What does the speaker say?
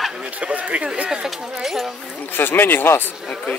Мені треба крикнути. Яка pekná čarovná. Sa zmení hlas. Ako.